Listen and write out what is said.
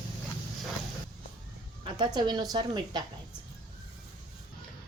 आता चवीनुसार मीठ टाकायचं.